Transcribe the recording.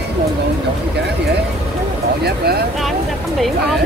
Ngồi chọn cá vậy. Bỏ giáp đó. Ra tắm biển không?